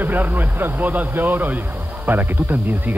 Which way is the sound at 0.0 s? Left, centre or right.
Right.